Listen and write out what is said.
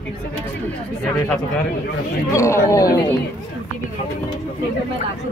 Oh.